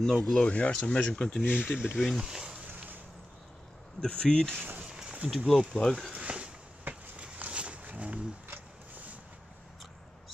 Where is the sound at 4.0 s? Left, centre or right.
Centre.